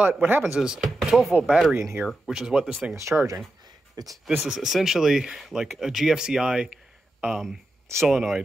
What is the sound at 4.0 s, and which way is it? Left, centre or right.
Speech, right.